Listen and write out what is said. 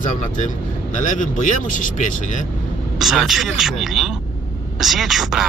Na tym, na lewym, bo jemu się śpieszy, nie? Za ćwierć mili zjedź w prawo.